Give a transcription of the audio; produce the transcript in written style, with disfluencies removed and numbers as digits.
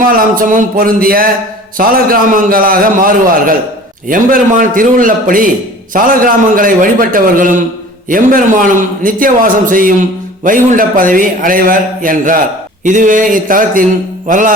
அம்சமும் பொருந்திய சாலக்கிராமங்களாக மாறுவார்கள். எம்பெருமான் திருவுள்ளப்படி சாலக்கிராமங்களை வழிபட்டவர்களும் எம்பெருமானும் நித்தியவாசம் செய்யும் வைகுண்ட பதவி அடைவர் என்றார். இதுவே இத்தலத்தின் வரலாறு.